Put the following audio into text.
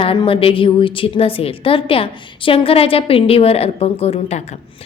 दानमध्ये घेऊ इच्छित नसेल तर त्या शंकराच्या पिंडीवर अर्पण करून टाका.